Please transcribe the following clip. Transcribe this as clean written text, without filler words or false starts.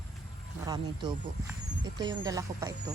Maraming tubo. Ito yung dala ko pa ito.